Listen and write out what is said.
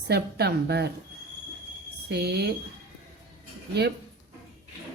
September. சே எப்.